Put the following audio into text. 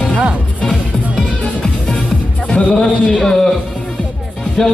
Це, до речі,